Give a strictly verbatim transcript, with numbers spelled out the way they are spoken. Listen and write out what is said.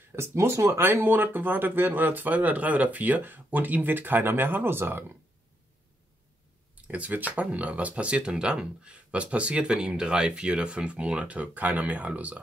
Es muss nur ein Monat gewartet werden oder zwei oder drei oder vier und ihm wird keiner mehr Hallo sagen. Jetzt wird's spannender. Was passiert denn dann? Was passiert, wenn ihm drei, vier oder fünf Monate keiner mehr Hallo sagt?